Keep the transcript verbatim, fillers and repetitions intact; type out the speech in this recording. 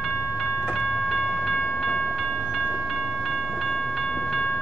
(no speech)